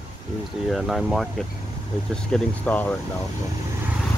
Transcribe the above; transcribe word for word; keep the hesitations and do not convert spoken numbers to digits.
Here's the uh, night market. They're just getting started right now. So.